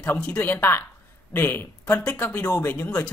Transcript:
Thống trí tuệ nhân tạo để phân tích các video về những người.